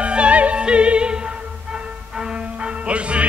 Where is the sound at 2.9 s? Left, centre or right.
Right.